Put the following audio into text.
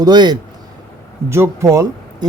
উদয়ের যোগফল।